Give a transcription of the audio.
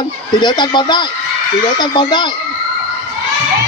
สีเหลืองตัดบอลได้สีเหลืองตัดบอลได้